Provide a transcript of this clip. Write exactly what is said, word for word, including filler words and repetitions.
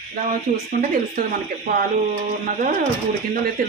ఇలా చూసుకుంటే తెలుస్తుంది మనకి పాలు ఉన్నదో ఉడికిందో లేదో.